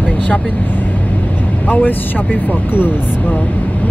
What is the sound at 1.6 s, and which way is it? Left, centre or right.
Speech, left.